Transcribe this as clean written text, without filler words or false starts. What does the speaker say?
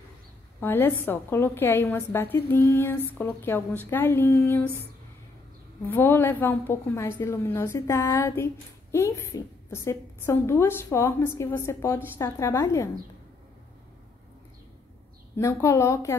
Olha só, coloquei aí umas batidinhas, coloquei alguns galhinhos. Vou levar um pouco mais de luminosidade. Enfim, são duas formas que você pode estar trabalhando. Não coloque